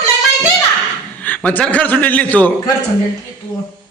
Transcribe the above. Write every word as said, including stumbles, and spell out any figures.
माहितीये का? मग चल खरसुंडीत लिहितो. खर्च तू.